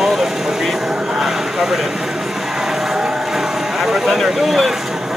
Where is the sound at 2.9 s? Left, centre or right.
Centre.